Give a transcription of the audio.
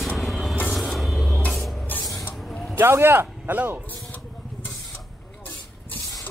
क्या हो गया? हेलो।